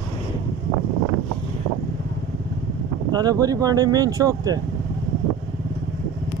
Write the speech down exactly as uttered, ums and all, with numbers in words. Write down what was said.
دا د بري بانډۍ مین چوک دی.